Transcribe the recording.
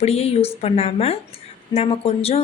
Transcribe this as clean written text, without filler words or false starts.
அப்படியே யூஸ் பண்ணாமல் நம்ம கொஞ்சம்.